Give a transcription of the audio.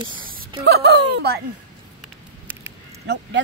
Destroyed. Button. Nope.